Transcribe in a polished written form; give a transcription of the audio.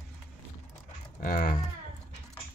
Nah.